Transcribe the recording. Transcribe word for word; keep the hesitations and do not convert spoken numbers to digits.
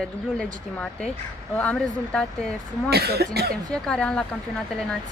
Dublu legitimate. Am rezultate frumoase obținute în fiecare an la campionatele naționale.